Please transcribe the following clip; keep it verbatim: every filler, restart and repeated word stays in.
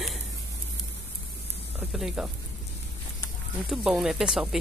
Olha que legal. Muito bom, né, pessoal?